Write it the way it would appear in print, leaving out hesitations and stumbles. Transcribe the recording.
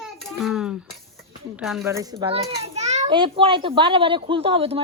গ্রান বাড়াইছে ভালো। এই পড়াই তো বারে বারে খুলতে হবে তোমার।